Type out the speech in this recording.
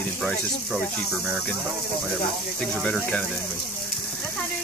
Prices, probably cheaper American, but whatever. Things are better in Canada anyways.